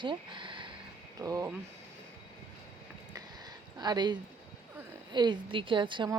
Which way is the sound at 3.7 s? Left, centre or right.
Centre.